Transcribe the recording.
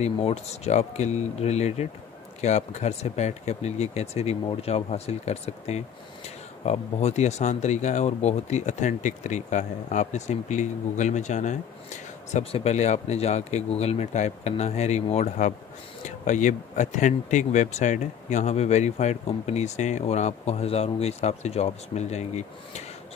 Remotes job के related कि आप घर से बैठ के अपने लिए कैसे रिमोट जॉब हासिल कर सकते हैं। अब बहुत ही आसान तरीका है और बहुत ही ऑथेंटिक तरीका है। आपने सिंपली गूगल में जाना है। सबसे पहले आपने जाके गूगल में टाइप करना है रिमोट हब। और ये ऑथेंटिक वेबसाइट है, यहाँ पे वेरीफाइड कंपनीज हैं और आपको हज़ारों के हिसाब से जॉब्स मिल जाएंगी।